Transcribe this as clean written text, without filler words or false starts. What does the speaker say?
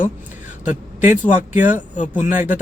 तर तेच वाक्य पुन्हा एकदा.